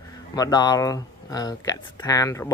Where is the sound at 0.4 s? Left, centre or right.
Centre.